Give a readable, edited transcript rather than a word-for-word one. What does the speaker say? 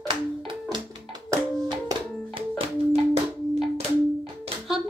ہم۔